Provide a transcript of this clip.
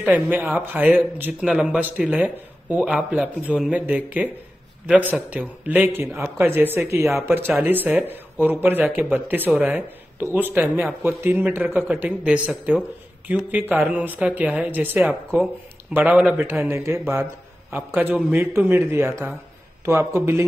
Time में आप higher जितना लंबा स्टील है वो आप लैपिंग जोन में देख के रख सकते हो। लेकिन आपका जैसे कि यहाँ पर 40 है और ऊपर जाके 32 हो रहा है तो उस टाइम में आपको 3 मीटर का कटिंग दे सकते हो। क्योंकि कारण उसका क्या है, जैसे आपको बड़ा वाला बिठाने के बाद आपका जो mid to mid दिया था तो आपको बिलिंग।